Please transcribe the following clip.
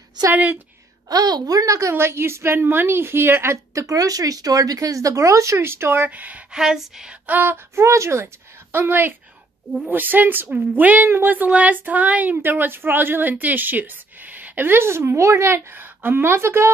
Decided, oh, we're not going to let you spend money here at the grocery store because the grocery store has fraudulent. I'm like, since when was the last time there was fraudulent issues? If this is more than a month ago,